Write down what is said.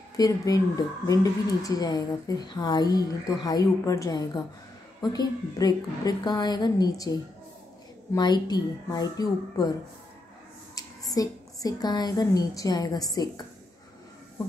फिर wind, wind भी नीचे जाएगा। फिर हाई, तो हाई ऊपर जाएगा। Okay, brick, brick कहाँ आएगा? नीचे। माइटी, माइटी ऊपर। सिक, सिक कहाँ आएगा? नीचे आएगा सिक।